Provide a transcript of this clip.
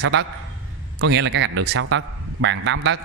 6 tấc, có nghĩa là cái gạch được 6 tấc, bàn 8 tấc.